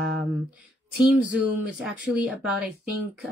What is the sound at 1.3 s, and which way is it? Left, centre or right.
Speech, centre.